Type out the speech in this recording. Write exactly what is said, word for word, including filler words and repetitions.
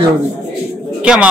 કેમ?